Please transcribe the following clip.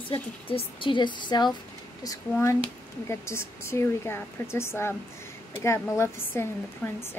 Got the disc, two discs itself, disc one, we got disc two, we got Princess, we got Maleficent and the Prince.